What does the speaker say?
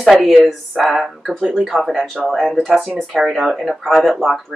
Study is completely confidential, and the testing is carried out in a private locked room.